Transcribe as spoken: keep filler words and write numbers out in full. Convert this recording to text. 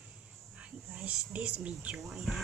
Hi guys, this video ay.